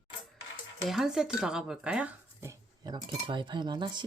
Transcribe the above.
네, 한 세트 더 가볼까요? 네, 이렇게 두 아이 8만원.